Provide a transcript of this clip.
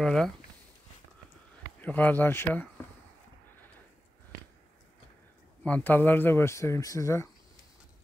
Böyle yukarıdan aşağı. Mantarları da göstereyim size.